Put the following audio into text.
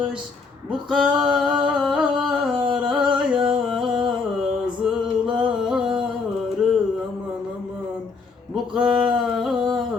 Bu kara yazıları, aman aman, bu kara.